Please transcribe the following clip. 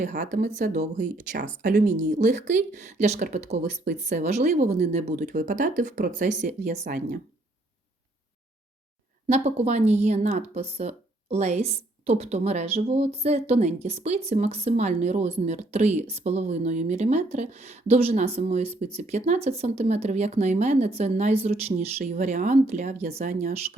Зберігатиметься довгий час. Алюміній легкий, для шкарпеткових спиць це важливо, вони не будуть випадати в процесі в'язання. На пакуванні є надпис Lace, тобто мереживо, це тоненькі спиці, максимальний розмір 3,5 мм, довжина самої спиці 15 см, як на мене, це найзручніший варіант для в'язання.